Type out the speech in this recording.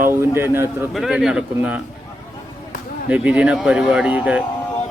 റാവുവിന്റെ നേതൃത്വത്തിൽ നടക്കുന്ന നബിദിന പരിപാടിയുടെ.